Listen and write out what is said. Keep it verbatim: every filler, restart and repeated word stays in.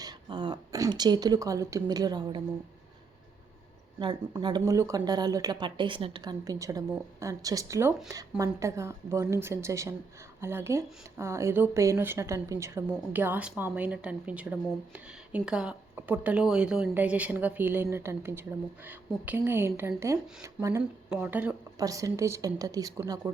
చేతులు కాళ్ళు తిమ్మిర్లు రావడము, నడుములు కండరాలు అట్లా పట్టేసినట్టు కనిపించడము, చెస్ట్లో మంటగా బర్నింగ్ సెన్సేషన్, అలాగే ఏదో పెయిన్ వచ్చినట్టు అనిపించడము, గ్యాస్ ఫామ్ అయినట్టు అనిపించడము, ఇంకా పొట్టలో ఏదో ఇండైజెషన్గా ఫీల్ అయినట్టు అనిపించడము. ముఖ్యంగా ఏంటంటే మనం వాటర్ పర్సంటేజ్ ఎంత తీసుకున్నా కూడా.